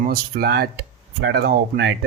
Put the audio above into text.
Almost ஃப்ளாட்டாக தான் open ஆகிட்டு.